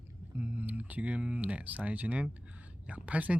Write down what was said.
지금 네, 사이즈는 약 8cm.